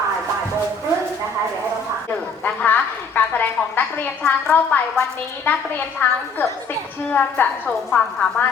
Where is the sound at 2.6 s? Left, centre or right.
Left.